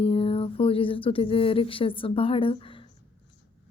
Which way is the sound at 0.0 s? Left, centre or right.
Left.